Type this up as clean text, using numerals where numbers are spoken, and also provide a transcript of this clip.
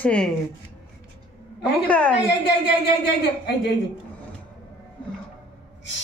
এই যে।